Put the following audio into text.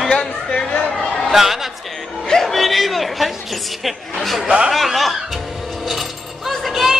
You gotten scared yet? No, I'm not scared. Yeah, me neither. I just get scared. Not at all. Close the gate!